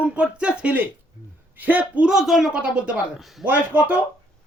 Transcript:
করছে ছেলে, সে পুরো জন্ম কথা বলতে পারবে। বয়স কত?